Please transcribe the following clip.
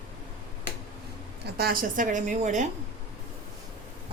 आता अशा सगळ्या मी वड्या.